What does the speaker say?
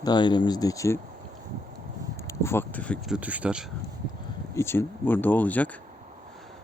Dairemizdeki ufak tefek rötuşlar için burada olacak.